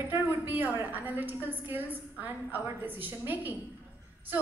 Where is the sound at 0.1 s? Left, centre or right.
Right.